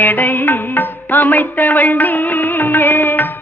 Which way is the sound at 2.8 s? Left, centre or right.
Left.